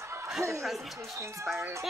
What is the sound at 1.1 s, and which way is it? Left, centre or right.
Speech, right.